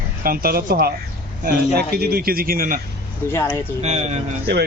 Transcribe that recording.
কারণ তারা তো 1 কেজি 2 কেজি কিনে না। 200 250। হ্যাঁ। এ ভাই।